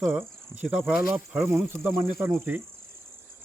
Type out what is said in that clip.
सीताफळाला फळ म्हणून सुद्धा मान्यता नव्हती.